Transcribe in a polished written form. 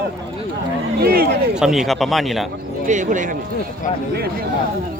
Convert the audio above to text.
ส่ำนี้ครับประมาณนี้แหละ เล่ผู้ใดครับนี่